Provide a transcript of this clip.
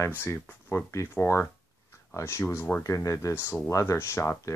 Before. She was working at this leather shop there.